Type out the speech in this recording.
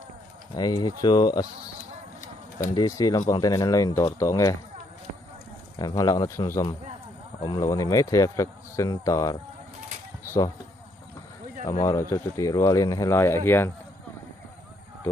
Hei hi chu kan DC lampang te nen an lo indawr tawh nge hmalakna chhunzawm a awm lo a ni maithei a flag center saw amaherawhchu chutih rualin helaiah hian.